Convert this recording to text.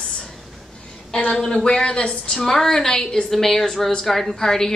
And I'm gonna wear this tomorrow night is the mayor's rose garden party here.